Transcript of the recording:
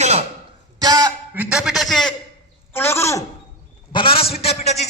केलं. त्या विद्यापीठाचे कुलगुरू, बनारस विद्यापीठाचे.